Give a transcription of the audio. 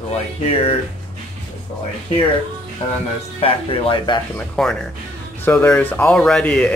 The light here, there's the light here, and then there's the factory light back in the corner. So there's already